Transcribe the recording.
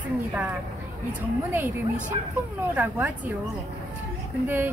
이 정문의 이름이 신풍로라고 하지요. 근데